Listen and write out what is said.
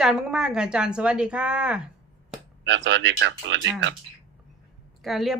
จารย์มากๆค่ะอาจารย์สวัสดีค่ะ ครับสวัสดีครับ สวัสดีครับ การเรียบ